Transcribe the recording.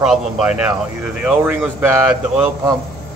Problem by now. Either the O-ring was bad, the oil pump.